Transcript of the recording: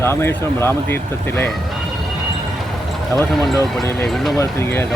ராமேஸ்வரம் ராமதீர்த்தத்திலே தவச மண்டபப்படியிலே வில்வமரத்தின் கீழே.